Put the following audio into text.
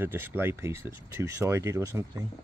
A display piece that's two-sided or something.